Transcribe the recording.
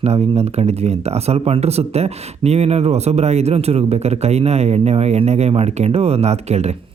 ನಾವು ಹಿಂಗೆ ಅಂದ್ಕೊಂಡಿದ್ವಿ ಅಂತ. ಸ್ವಲ್ಪ ಅಂಟ್ರಿಸುತ್ತೆ. ನೀವೇನಾದ್ರು ಹೊಸಬ್ರಾಗಿದ್ದರೆ ಒಂಚೂರು ಬೇಕಾದ್ರೆ ಕೈನ ಎಣ್ಣೆಗಾಯಿ ಮಾಡ್ಕೊಂಡು ನಾದ್ಕೇಳ್ರಿ.